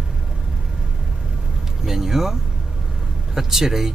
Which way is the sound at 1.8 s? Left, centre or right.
Centre.